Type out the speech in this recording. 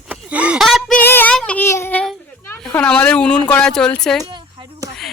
এখন আমাদের উনুন করা চলছে।